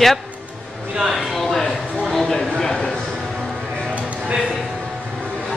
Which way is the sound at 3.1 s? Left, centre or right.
Centre.